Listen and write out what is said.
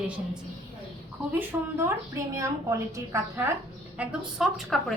ইঞ্চি। খুবই সুন্দর প্রিমিয়াম কোয়ালিটির কাঁথা, একদম সফট কাপড়ের।